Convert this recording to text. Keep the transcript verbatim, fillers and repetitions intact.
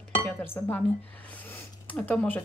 Wiatr zębami, to może.